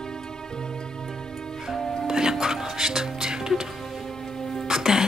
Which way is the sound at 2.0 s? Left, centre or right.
Centre.